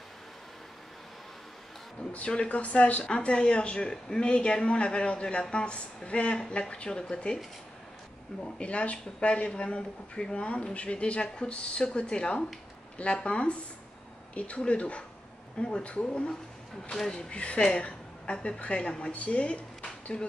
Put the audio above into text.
Donc sur le corsage intérieur, je mets également la valeur de la pince vers la couture de côté. Bon, et là, je peux pas aller vraiment beaucoup plus loin, donc je vais déjà coudre ce côté-là, la pince et tout le dos. On retourne. Donc là, j'ai pu faire à peu près la moitié. De l'autre